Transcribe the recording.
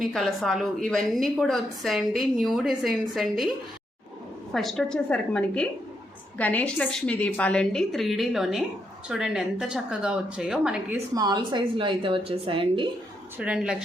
కలసాలు ఇవన్నీ కూడా వచ్చాయండి. న్యూ డిజైన్స్ అండి. ఫస్ట్ వచ్చేసరికి మనకి గణేష్ లక్ష్మీ దీపాలండి 3Dలోనే. చూడండి ఎంత చక్కగా వచ్చాయో. మనకి స్మాల్ సైజులో అయితే వచ్చేసాయండి. చూడండి.